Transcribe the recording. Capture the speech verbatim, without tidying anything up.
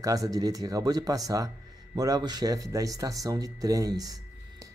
Casa direita que acabou de passar, morava o chefe da estação de trens.